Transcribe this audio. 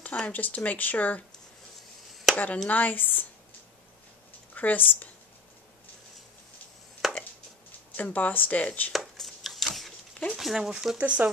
Time just to make sure got a nice crisp embossed edge. Okay, and then we'll flip this over.